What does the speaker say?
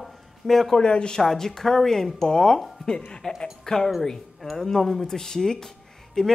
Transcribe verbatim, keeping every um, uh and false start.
Meia colher de chá de curry em pó, é, é curry, é um nome muito chique. E meia